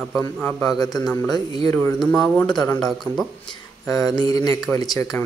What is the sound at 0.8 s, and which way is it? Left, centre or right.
Speech, centre.